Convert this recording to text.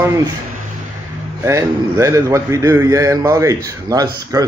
And that is what we do here in Margate. Nice.